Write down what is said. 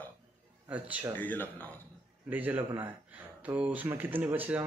अच्छा। डीजल अपना उसमें। डीजल अपना है। तो उसमें कितने बच जाएंगे?